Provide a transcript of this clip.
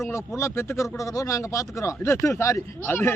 உங்களை ஃபுல்லாக பெற்றுக்கிற கொடுக்குறதோ நாங்கள் பார்த்துக்குறோம். இல்லை சாரி, அது.